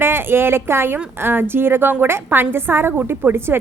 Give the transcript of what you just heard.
ഏലക്കായും ജീരകവും കൂടെ പഞ്ചസാര കൂട്ടി പൊടിച്ച്.